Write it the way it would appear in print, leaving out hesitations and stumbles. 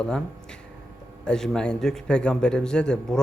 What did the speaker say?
Ecmaîn. Diyor ki peygamberimize de.